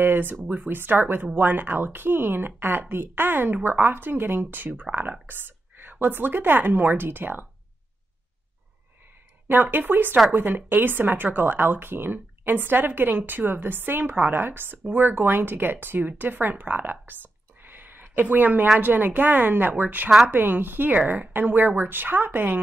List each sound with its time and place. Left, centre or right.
0.0 s a woman's voice: right
9.5 s speech: right
16.1 s a sound: right
18.2 s speech: right